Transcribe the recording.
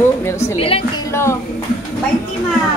Meron sila. Ilang kilo? 20, ma'am.